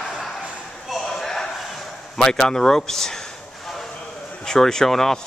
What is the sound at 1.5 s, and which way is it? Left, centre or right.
Bow-wow, centre.